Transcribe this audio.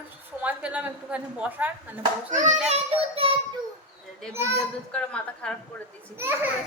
সময় পেলাম একটুখানি বসার, মানে বসে রিল্যাক্স। দেবদূত দেবদূত করে মাথা খারাপ করে দিয়েছি। কি।